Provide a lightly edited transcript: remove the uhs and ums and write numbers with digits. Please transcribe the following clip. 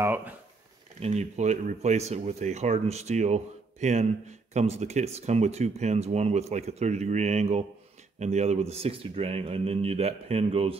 Out, and you replace it with a hardened steel pin. The kits come with two pins, one with like a 30-degree angle and the other with a 60-degree angle, and then that pin goes.